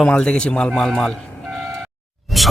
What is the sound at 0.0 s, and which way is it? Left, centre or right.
A man's voice, centre.